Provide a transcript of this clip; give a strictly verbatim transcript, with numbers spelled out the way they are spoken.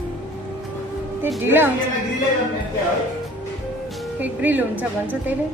त्यो ढिलो हुन्छ, ग्रिल हुन्छ भन्छ त्यसले।